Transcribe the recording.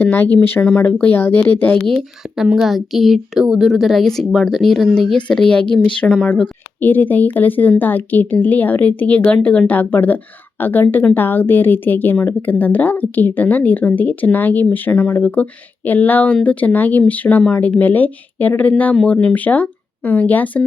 ಚೆನ್ನಾಗಿ ಮಿಶ್ರಣ ಮಾಡಬೇಕು. ಯಾವುದೇ ರೀತಿಯಾಗಿ ನಮ್ಗೆ ಅಕ್ಕಿ ಹಿಟ್ಟು ಉದುರುದುರಾಗಿ ಸಿಗಬಾರ್ದು, ನೀರೊಂದಿಗೆ ಸರಿಯಾಗಿ ಮಿಶ್ರಣ ಮಾಡಬೇಕು. ಈ ರೀತಿಯಾಗಿ ಕಲಸಿದಂಥ ಅಕ್ಕಿ ಹಿಟ್ಟಿನಲ್ಲಿ ಯಾವ ರೀತಿಗೆ ಗಂಟು ಗಂಟು ಆಗಬಾರ್ದು. ಆ ಗಂಟು ಗಂಟು ಆಗದೇ ರೀತಿಯಾಗಿ ಏನು ಮಾಡ್ಬೇಕಂತಂದ್ರೆ ಅಕ್ಕಿ ಹಿಟ್ಟನ್ನು ನೀರಿನೊಂದಿಗೆ ಚೆನ್ನಾಗಿ ಮಿಶ್ರಣ ಮಾಡಬೇಕು. ಎಲ್ಲ ಒಂದು ಚೆನ್ನಾಗಿ ಮಿಶ್ರಣ ಮಾಡಿದ ಮೇಲೆ 2ರಿಂದ 3 ನಿಮಿಷ ಗ್ಯಾಸನ್ನು.